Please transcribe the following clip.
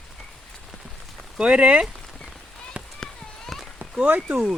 কই রে, কই তুই?